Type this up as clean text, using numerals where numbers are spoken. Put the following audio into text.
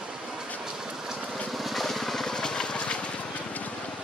(no speech)